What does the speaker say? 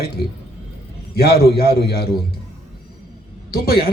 ಇದ್ವಿ, ಯಾರು ಯಾರು ಯಾರು ಅಂತ. ತುಂಬ ಯಾರು.